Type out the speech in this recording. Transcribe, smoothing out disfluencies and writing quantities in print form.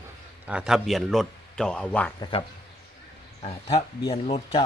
ทะเบียนรถเจ้าอาวาสนะครับ ทะเบียนรถเจ้า